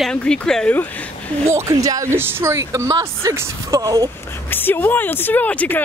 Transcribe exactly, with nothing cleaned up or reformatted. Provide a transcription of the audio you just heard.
Down Greek Row. Walking down the street in my six four. We see a wild sorority girl.